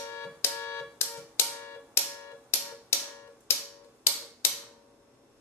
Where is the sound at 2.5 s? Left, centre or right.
Left.